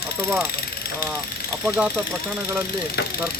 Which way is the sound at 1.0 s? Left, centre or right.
Left.